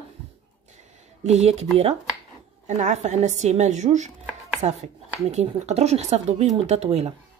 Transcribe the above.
اللي هي كبيرة. أنا عارفه ان استعمال جوج صافي، ما كنقدروش نحتفظوا به مده طويلة.